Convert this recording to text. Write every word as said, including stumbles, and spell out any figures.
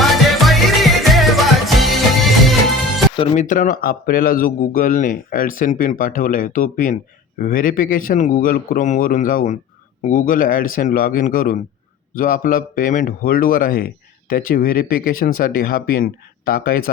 तर मित्रांनो, आपल्याला जो गुगलने ॲडसेन्स पिन पाठवला आहे, तो पिन व्हेरिफिकेशन गुगल क्रोमवरून जाऊन Google AdSense log in करून जो आपला पेमेंट होल्डवर आहे, त्याची व्हेरिफिकेशनसाठी हा पिन टाकायचा.